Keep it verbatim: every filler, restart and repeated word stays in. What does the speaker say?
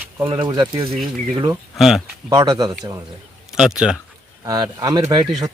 কমলালেবু জাতীয় যে- যেগুলো হ্যাঁ বারোটা জাত আছে আমার কাছে। আচ্ছা। আর আমের ভ্যারাইটি।